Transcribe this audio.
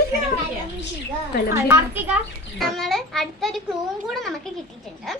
നമ്മള് അടുത്തൊരു ക്ലൂവും കൂടെ നമുക്ക് കിട്ടിയിട്ടുണ്ട്.